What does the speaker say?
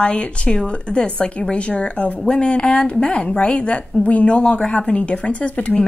To this, like erasure of women and men, right? That we no longer have any differences between